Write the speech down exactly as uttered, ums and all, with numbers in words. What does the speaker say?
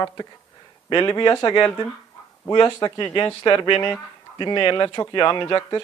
Artık belli bir yaşa geldim. Bu yaştaki gençler beni dinleyenler çok iyi anlayacaktır.